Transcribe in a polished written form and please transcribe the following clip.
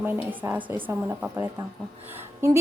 Na isa. So, isa muna papalitan ko. Hindi.